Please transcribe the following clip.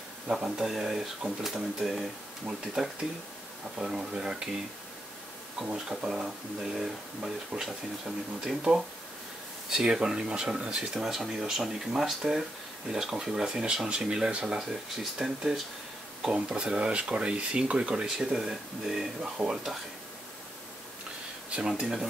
La pantalla es completamente multitáctil. La podemos ver aquí cómo es capaz de leer varias pulsaciones al mismo tiempo. Sigue con el mismo sistema de sonido Sonic Master y las configuraciones son similares a las existentes con procesadores Core i5 y Core i7 de bajo voltaje. Se mantiene también.